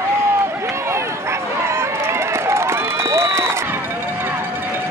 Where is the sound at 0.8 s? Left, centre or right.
Right.